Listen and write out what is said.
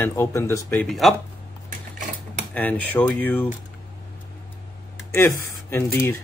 And open this baby up and show you if indeed